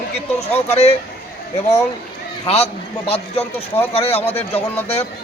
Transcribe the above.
কীর্তন সহকারে এবং ঢাক বাদ্যযন্ত্র সহকারে আমাদের জগন্নাথদেব।